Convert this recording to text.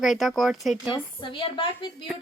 ಆಯ್ತಾ card set? We are back with.